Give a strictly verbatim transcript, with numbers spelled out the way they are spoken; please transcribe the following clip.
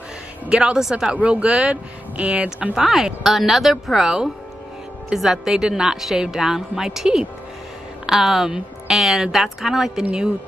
Get all the stuff out real good and I'm fine. Another pro is that they did not shave down my teeth. Um, and that's kind of like the new